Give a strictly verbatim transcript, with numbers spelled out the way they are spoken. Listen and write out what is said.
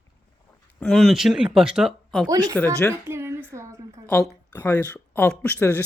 Onun için ilk başta altmış on iki saat derece beklememiz lazım kanka. Alt, hayır, altmış derece.